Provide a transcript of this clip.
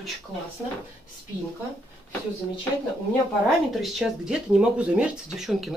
Очень классно. Спинка. Все замечательно. У меня параметры сейчас где-то, не могу замериться, девчонки.